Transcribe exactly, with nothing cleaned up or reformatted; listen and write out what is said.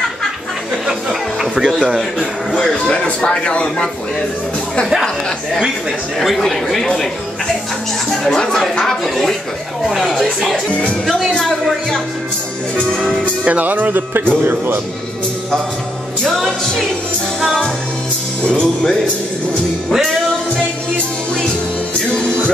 Don't forget that. Then it's five dollar monthly. Weekly. Weekly, weekly. Well, that's on top of the weekly. Billy and I were, yeah. In honor of the Pickle Beer Club. Your cheating heart will make you weak. Will make you weak. You.